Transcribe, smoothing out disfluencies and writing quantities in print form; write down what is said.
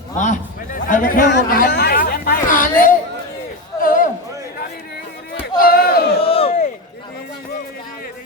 มาไอ้จะเข้าวงการ อ่านเลย เออ เออ